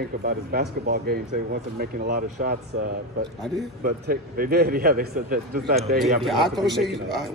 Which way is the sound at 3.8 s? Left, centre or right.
Right.